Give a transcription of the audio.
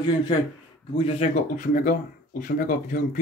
Urodziłem się 28 8.